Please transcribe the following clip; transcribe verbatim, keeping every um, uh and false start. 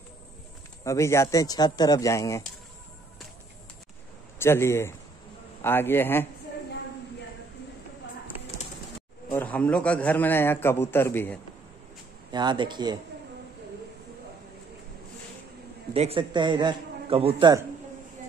अभी जाते हैं छत तरफ जाएंगे। चलिए आगे हैं। और हम लोग का घर में ना यहाँ कबूतर भी है, यहाँ देखिए, देख सकते हैं इधर कबूतर।